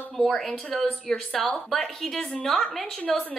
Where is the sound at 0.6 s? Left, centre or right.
Centre.